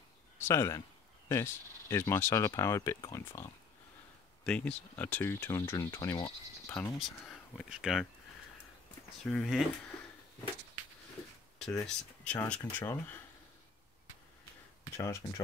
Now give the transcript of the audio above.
So then, this is my solar powered Bitcoin farm. These are two 220 watt panels which go through here to this charge controller. The charge controller.